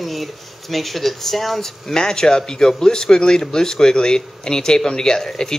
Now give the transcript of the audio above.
Need to make sure that the sounds match up. You go blue squiggly to blue squiggly and you tape them together. If you